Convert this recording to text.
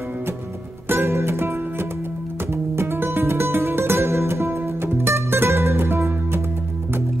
(no speech)